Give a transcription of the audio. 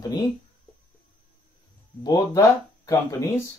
Both the companies.